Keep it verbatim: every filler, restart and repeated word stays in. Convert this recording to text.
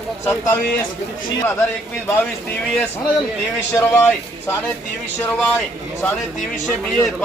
सत्तावीस, तीन हजार एकवीस, बावीस, तेवीस, तेवीसशे रुपये, साडे तेवीसशे रुपये, साडे तेवीसशे बी.